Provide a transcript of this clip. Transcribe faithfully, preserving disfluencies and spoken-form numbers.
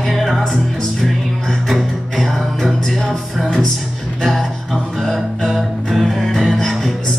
Us in the stream, and the difference that I'm learning is.